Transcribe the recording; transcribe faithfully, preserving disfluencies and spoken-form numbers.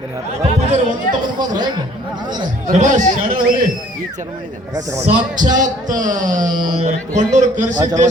ಪೂಜಾರಿ ಒಂದು ತೊಗೊಂಡು ಹೋದ್ರ ಹೇಗೆ? ಶಬಾಷ್, ಶಾಣೆ ಹುಲಿ. ಸಾಕ್ಷಾತ್ ಕೊಣ್ಣೂರು ಕರಿಸಿದ್ದೇಶ್ವರ.